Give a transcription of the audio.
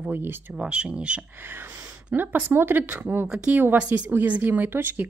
есть в вашей нише. Ну и посмотрит, какие у вас есть уязвимые точки.